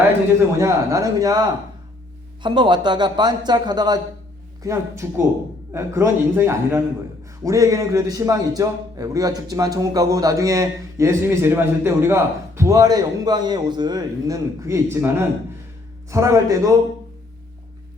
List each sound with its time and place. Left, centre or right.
0.5 s a man's voice: centre